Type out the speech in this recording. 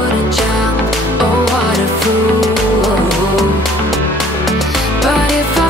Jump, oh what a fool. But if I